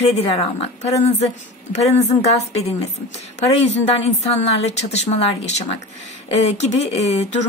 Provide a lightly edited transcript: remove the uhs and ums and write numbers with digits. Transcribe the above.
Krediler almak, paranızın gasp edilmesi, para yüzünden insanlarla çatışmalar yaşamak gibi durum.